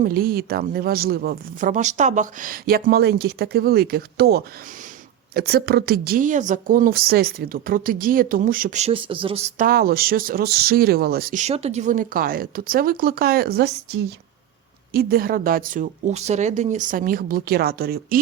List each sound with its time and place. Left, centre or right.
0.0 s speech: right